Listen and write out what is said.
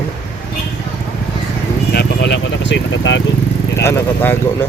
Napakawalan ko na kasi nakatago. Ah, nakatago na.